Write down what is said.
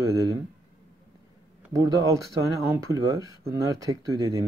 Edelim. Burada 6 tane ampul var. Bunlar tek duyu dediğimiz.